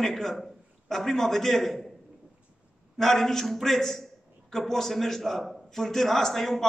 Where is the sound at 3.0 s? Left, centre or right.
Centre.